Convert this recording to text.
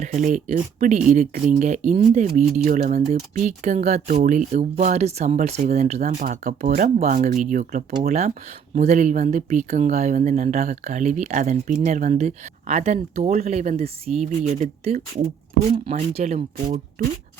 எப்படி இருக்கிறீங்க? இந்த வீடியோவில் வந்து பீக்கங்காய் தோலில் எவ்வாறு சம்பல் செய்வதென்று தான் பார்க்க போகிறோம். வாங்க வீடியோக்குள்ளே போகலாம். முதலில் வந்து பீக்கங்காய் வந்து நன்றாக கழுவி அதன் பின்னர் வந்து அதன் தோல்களை வந்து சீவி எடுத்து உப்பும் மஞ்சளும் போட்டு